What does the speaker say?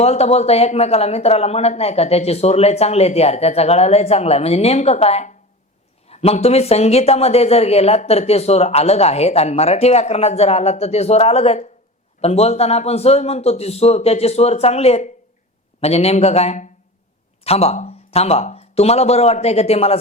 बोलता बोलता एकमेकाला मित्राला म्हणत नाही का, त्याचे स्वर लय चांगले आहेत यार, त्याचा गळा लय चांगला आहे, म्हणजे नेमकं काय? मग तुम्ही संगीतामध्ये जर गेलात तर ते स्वर अलग आहेत आणि मराठी व्याकरणात जर आलात तर ते स्वर अलग आहेत. पण बोलताना आपण सहज म्हणतो त्याचे स्वर चांगले आहेत, म्हणजे नेमकं काय? थांबा थांबा, तुम्हाला बरं वाटतंय का ते मला?